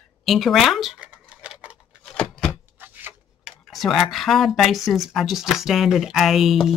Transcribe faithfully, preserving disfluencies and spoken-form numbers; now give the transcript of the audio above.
Ink around. So our card bases are just a standard A.